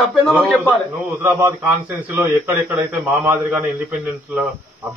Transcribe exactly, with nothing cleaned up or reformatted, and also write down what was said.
తప్పేందో మాకు చెప్పాలి. నువ్వు హుజురాబాద్ కాన్స్టిట్యున్సీలో ఎక్కడెక్కడైతే మా మాదిరిగానే ఇండిపెండెంట్ లో.